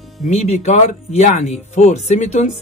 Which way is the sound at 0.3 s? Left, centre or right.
Left.